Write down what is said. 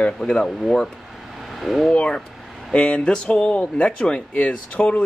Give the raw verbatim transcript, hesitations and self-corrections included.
Look at that warp. Warp. And this whole neck joint is totally